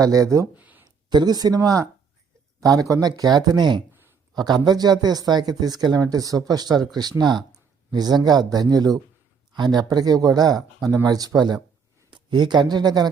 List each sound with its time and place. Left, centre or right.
0.0 s speech: right
0.5 s a sound: right
1.1 s speech: right